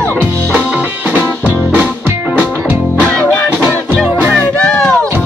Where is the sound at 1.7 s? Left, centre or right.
Right.